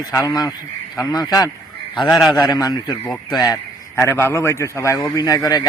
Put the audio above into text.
সালমান খান হাজার হাজারে মানুষের ভক্ত, আরে ভালোবাসে সবাই, অভিনয় করে।